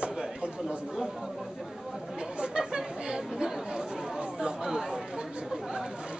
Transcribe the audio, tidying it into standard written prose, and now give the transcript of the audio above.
Kontrollen lassen, oder?